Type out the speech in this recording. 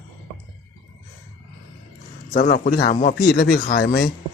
สำหรับคนที่ถามว่าพี่แล้วพี่ขายไหม